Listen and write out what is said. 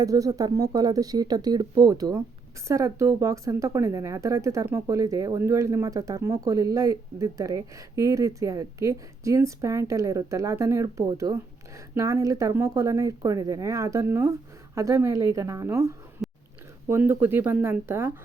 ಆದರೂ ಸಹ ಥರ್ಮೋಕೋಲದು ಶೀಟದ್ದು ಇಡ್ಬೋದು. ಮಿಕ್ಸರದ್ದು ಬಾಕ್ಸ್ ಅಂತ ತಗೊಂಡಿದ್ದೇನೆ, ಅದರದ್ದೇ ಥರ್ಮೋಕೋಲ್ ಇದೆ. ಒಂದು ವೇಳೆ ನಿಮ್ಮ ಹತ್ರ ಥರ್ಮೋಕೋಲ್ ಇಲ್ಲದಿದ್ದರೆ ಈ ರೀತಿಯಾಗಿ ಜೀನ್ಸ್ ಪ್ಯಾಂಟ್ ಎಲ್ಲ ಇರುತ್ತಲ್ಲ, ಅದನ್ನು ಇಡ್ಬೋದು. ನಾನಿಲ್ಲಿ ಥರ್ಮೋಕೋಲನ್ನು ಇಟ್ಕೊಂಡಿದ್ದೇನೆ. ಅದರ ಮೇಲೆ ಈಗ ನಾನು ಒಂದು ಕುದಿ ಬಂದಂಥ.